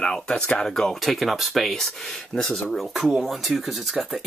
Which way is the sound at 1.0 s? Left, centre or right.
Centre.